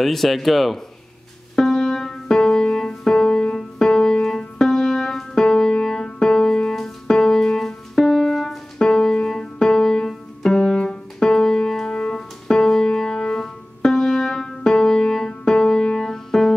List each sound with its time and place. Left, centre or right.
0.0 s speech: centre
1.5 s music: centre
11.9 s music: left
12.4 s music: centre